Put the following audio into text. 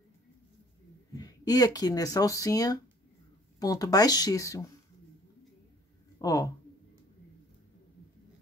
E aqui nessa alcinha, ponto baixíssimo. Ó.